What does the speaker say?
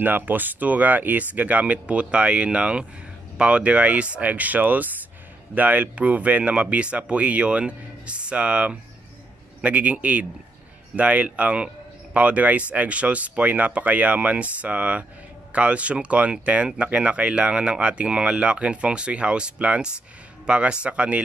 Na postura is gagamit po tayo ng powderized eggshells dahil proven na mabisa po iyon sa nagiging aid, dahil ang powderized eggshells po ay napakayaman sa calcium content na kinakailangan ng ating mga lucky and feng shui houseplants para sa kanilang